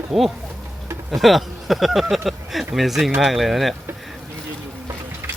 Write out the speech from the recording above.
โอ้ Amazing มากเลยนะเนี่ย